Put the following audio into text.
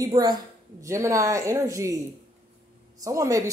Libra, Gemini energy. Someone may be